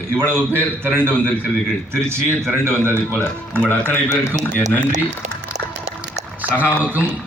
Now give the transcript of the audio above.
இவ்வளவு பேர் திரண்டு வந்திருக்கிறீர்கள். திருச்சியே திரண்டு வந்ததை போல உங்கள் அத்தனை பேருக்கும் என் நன்றி. சகாவுக்கும்.